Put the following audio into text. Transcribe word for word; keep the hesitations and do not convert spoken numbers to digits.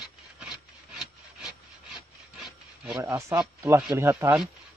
Alright, asap telah kelihatan.